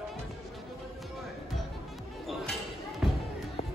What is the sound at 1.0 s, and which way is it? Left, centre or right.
Music, centre.